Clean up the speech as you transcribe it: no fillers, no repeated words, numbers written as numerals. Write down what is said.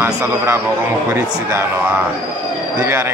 È stato bravo comunque Rizzitano a deviare.